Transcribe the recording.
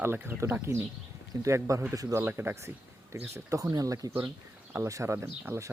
আল্লাহকে হয়তো ডাকিনি, কিন্তু একবার হয়তো শুধু আল্লাহকে ডাকছি, ঠিক আছে, তখনই আল্লাহ কী করেন? আল্লাহ সাড়া দেন। আল্লাহ।